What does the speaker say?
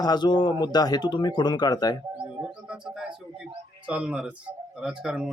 हा जो मुद्दा आहे तो तुम्ही खोडून काढताय. विरोधकाचं काय, शेवटी चालणारच राजकारण.